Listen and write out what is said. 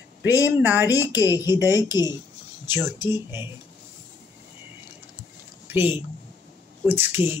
प्रेम नारी के हृदय की ज्योति है। प्रेम उसकी।